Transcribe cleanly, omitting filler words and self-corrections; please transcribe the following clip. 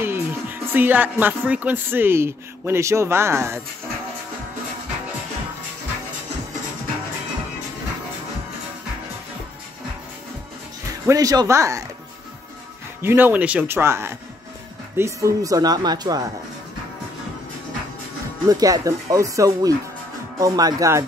See my frequency when it's your vibe. When it's your vibe, you know when it's your tribe. These fools are not my tribe. Look at them, oh so weak. Oh my God.